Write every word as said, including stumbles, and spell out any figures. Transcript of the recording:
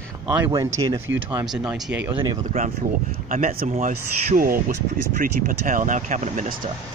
I went in a few times in ninety-eight. I was only over the ground floor. I met someone who I was sure was is Priti Patel, now Cabinet Minister.